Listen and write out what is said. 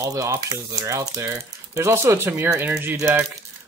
All the options that are out there. There's also a Temur Energy deck.